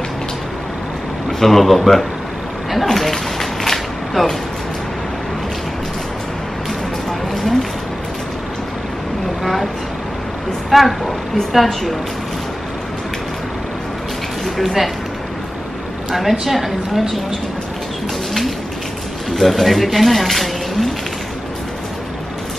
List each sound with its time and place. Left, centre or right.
1.4 s a woman's voice: centre
2.7 s a sound: centre
9.4 s vehicle: centre
10.7 s a woman's voice: centre
14.4 s speech: centre
16.2 s a woman's voice: centre
19.3 s speech: centre